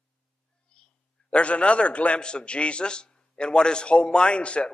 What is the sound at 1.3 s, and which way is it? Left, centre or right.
A man's voice, left.